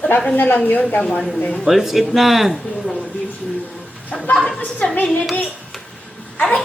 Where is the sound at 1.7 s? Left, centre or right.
Centre.